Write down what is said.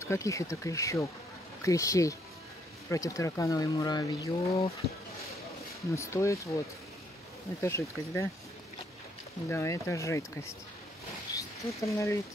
Каких это клещов? Клещей против тараканов и муравьев. Но стоит вот. Это жидкость, да? Да, это жидкость. Что там налить?